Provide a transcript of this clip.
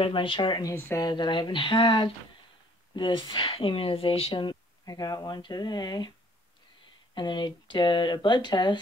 Read my chart and he said that I haven't had this immunization. I got one today. And then he did a blood test.